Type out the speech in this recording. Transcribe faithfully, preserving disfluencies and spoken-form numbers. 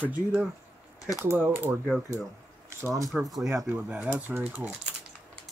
Vegeta, Piccolo, or Goku. So I'm perfectly happy with that. That's very cool.